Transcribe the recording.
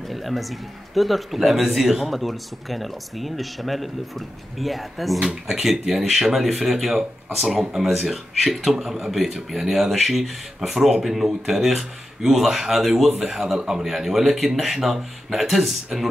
الأمازيغ. تقدر تقول الأمازيغ. هم دول السكان الأصليين للشمال الإفريقي. بيعتز أكيد يعني الشمال إفريقيا أصلهم أمازيغ، شئتم أم أبيتم، يعني هذا شيء مفروغ بأنه التاريخ يوضح هذا الأمر يعني. ولكن نحن نعتز أنه.